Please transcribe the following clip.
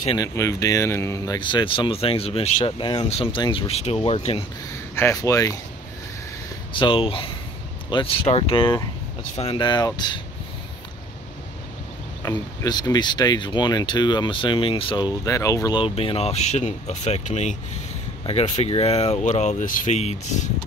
Tenant moved in, and like I said, some of the things have been shut down, some things were still working halfway. So let's start there. Let's find out. This is gonna be stage 1 and 2, I'm assuming, so that overload being off shouldn't affect me. I gotta figure out what all this feeds.